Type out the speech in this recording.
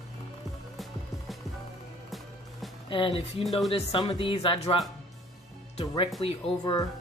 And if you notice, some of these I dropped directly over